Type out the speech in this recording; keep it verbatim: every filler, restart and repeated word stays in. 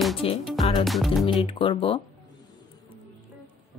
হয়েছে, আরও দু তিন মিনিট করব।